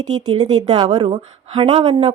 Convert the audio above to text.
ತಿಳಿದಿದ್ದ ಅವರು ಹಣವನ್ನು.